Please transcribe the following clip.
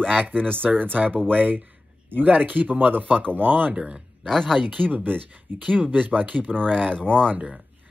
Acting a certain type of way. You got to keep a motherfucker wandering. That's how you keep a bitch. You keep a bitch by keeping her ass wandering.